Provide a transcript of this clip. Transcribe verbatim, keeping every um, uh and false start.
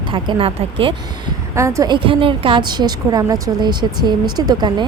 থাকে না থাকে। তো এখানের কাজ শেষ করে আমরা চলে এসেছি মিষ্টি দোকানে।